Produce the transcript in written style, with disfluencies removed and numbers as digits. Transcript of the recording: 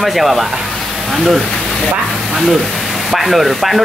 Siapa, Pak? Pak Nur. Pak? Pak Nur. Pak Nur. Pak Nur.